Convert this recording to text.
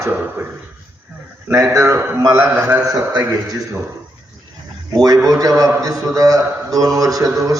पडली, नाहीतर मला घरात सत्ता घ्यायचीच नव्हती. वैभवच्या बाबतीत सुद्धा 2 वर्ष तो.